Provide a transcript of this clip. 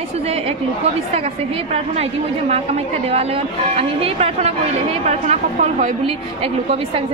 যে এক লোকবিশ্বাস আছে, সেই প্ৰাৰ্থনা ইতিমধ্যে মা কামাখ্যা দেৱালয়ত আহি সেই প্ৰাৰ্থনা কৰিলে সেই প্ৰাৰ্থনা সফল হয় বুলি এক লোকবিশ্বাস আছে।